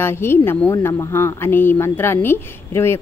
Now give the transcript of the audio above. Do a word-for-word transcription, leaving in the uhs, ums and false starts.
నమో నమః అనే ఈ మంత్రాన్ని ఇరవై.